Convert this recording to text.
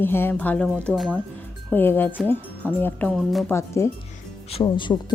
হ্যাঁ, ভালো মতো আমার হয়ে গেছে। আমি একটা অন্য পাত্রে শুক্তো।